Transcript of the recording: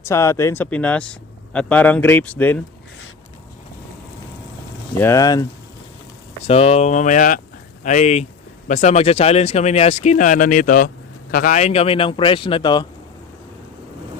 Sa atin sa Pinas at parang grapes din. Yan. So mamaya ay basta magcha-challenge kami ni Ashki na ano nito. Kakain kami ng fresh na to.